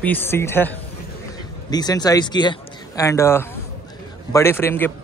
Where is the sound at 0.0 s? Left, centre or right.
Centre.